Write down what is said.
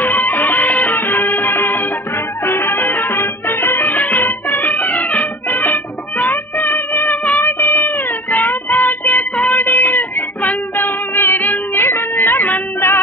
സൗഭാഗ്യക്കോടിയിൽ മന്ദം വിരിഞ്ഞിടുന്ന.